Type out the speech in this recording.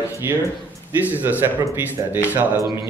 Here, this is a separate piece that they sell aluminium.